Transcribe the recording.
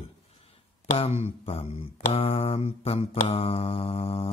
Pam, pam, pam, pam, pam.